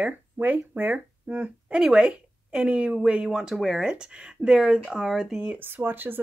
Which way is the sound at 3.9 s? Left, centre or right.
Centre.